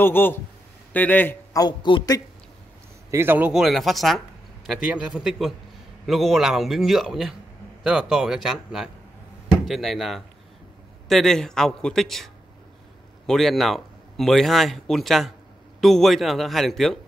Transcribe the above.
Logo TD Acoustic. Thì cái dòng logo này là phát sáng. Thì em sẽ phân tích luôn. Logo làm bằng miếng nhựa nhé, rất là to và chắc chắn. Đấy. Trên này là TD Acoustic, model nào 12 Ultra two way, tức là hai đường tiếng.